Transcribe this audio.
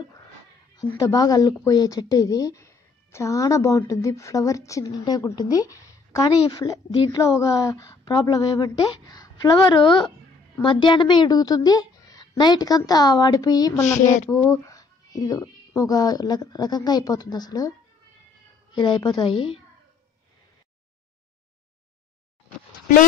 అంత బాగా అల్లుకుపోయే చెట్టు ఇది. చాలా బాగుంటుంది. ఫ్లవర్ చిన్నగా ఉంటుంది. కానీ దీంట్లో ఒక ప్రాబ్లం ఏమంటే ఫ్లవరు మధ్యాహ్నమే ఇడుగుతుంది, నైట్కంతా వాడిపోయి మళ్ళీ రేపు ఒక రకంగా అయిపోతుంది. అసలు ఇలా అయిపోతాయి.